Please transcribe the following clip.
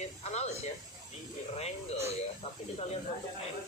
Analis ya di Erangel ya. Tapi kita lihat untuk.